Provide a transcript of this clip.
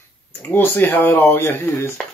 We'll see how it all, yeah, here it is.